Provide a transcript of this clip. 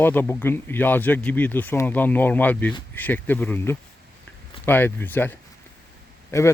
Hava da bugün yağacak gibiydi. Sonradan normal bir şekle büründü. Gayet güzel. Evet.